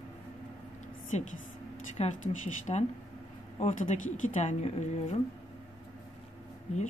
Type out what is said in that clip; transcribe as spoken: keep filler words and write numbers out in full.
sekiz. Çıkarttım şişten. Ortadaki iki tane örüyorum. Bir.